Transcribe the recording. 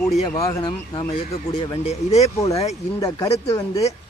கூடிய வாகனம், நாம் இயக்கக்கூடிய வண்டி. இதே போல் இந்த கருத்து வந்து